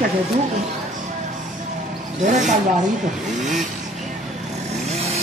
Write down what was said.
Que tú eres Barbarito.